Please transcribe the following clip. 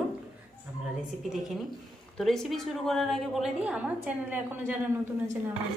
আমরা রেসিপি দেখে নিই। তো রেসিপি শুরু করার আগে বলে দিই, আমার চ্যানেলে এখনও যারা নতুন আছেন আমার